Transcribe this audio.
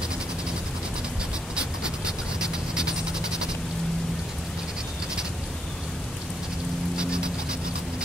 (no speech)